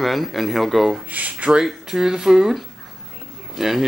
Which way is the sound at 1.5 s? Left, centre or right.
Centre.